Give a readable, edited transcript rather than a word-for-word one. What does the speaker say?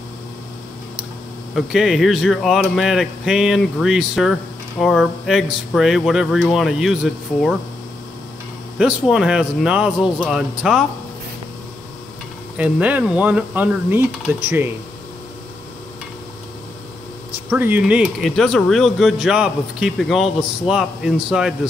Okay, here's your automatic pan greaser or egg spray, whatever you want to use it for. This one has nozzles on top and then one underneath the chain. It's pretty unique. It does a real good job of keeping all the slop inside the